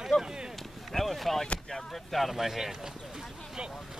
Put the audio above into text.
That one felt like it got ripped out of my hand.